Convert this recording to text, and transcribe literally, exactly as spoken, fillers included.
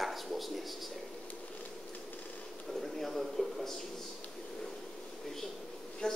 That's what's necessary. Are there any other quick questions? Peter? Just